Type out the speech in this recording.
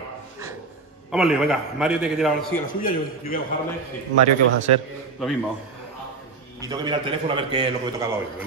Vamos al lío, venga. Mario tiene que tirar la suya, yo voy a bajarle. Sí. Mario, ¿qué vas a hacer? Lo mismo. Y tengo que mirar el teléfono a ver qué es lo que me tocaba hoy.